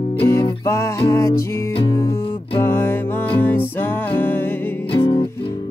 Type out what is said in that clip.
If I had you by my side.